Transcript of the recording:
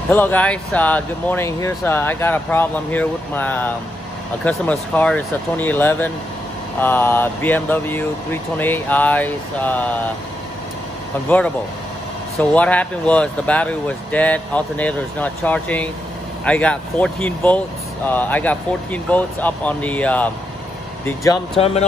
Hello guys, good morning. Here's I got a problem here with my a customer's car. It's a 2011 BMW 328i convertible. So what happened was the battery was dead, alternator is not charging. I got 14 volts. I got 14 volts up on the jump terminal.